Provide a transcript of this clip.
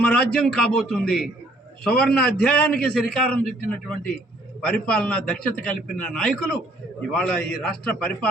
రాజ్యం కాబోతుంది. సువర్ణ అధ్యాయానికి శ్రీకారం చుట్టినటువంటి పరిపాలనా దక్షత కలిపిన నాయకులు ఇవాళ ఈ రాష్ట్ర పరిపాలన.